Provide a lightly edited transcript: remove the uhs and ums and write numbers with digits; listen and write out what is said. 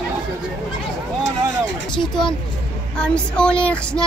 شيتون المسؤولين خصنا.